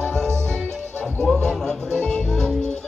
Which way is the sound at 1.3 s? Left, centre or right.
Centre.